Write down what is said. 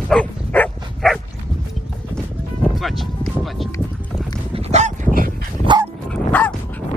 Fetch, fetch.